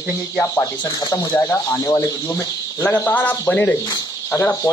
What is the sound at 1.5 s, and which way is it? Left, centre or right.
Speech, left.